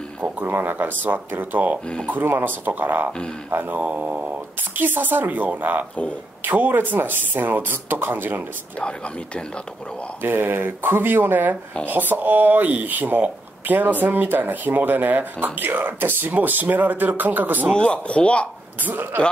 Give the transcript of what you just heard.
こう車の中で座ってると、車の外から、突き刺さるような強烈な視線をずっと感じるんですって。誰が見てんだと、これは。で、首をね、細い紐、ピアノ線みたいな紐でね、ギューって締められてる感覚するんです。うわ、怖っ。ずーっ。